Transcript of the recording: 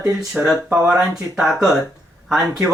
शरद पवारांची ताकद आणखी.